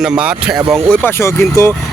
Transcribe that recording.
মাঠ এবং ওই পাশেও কিন্তু।